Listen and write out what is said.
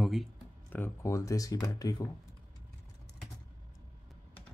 होगी। तो खोलते इसकी बैटरी को।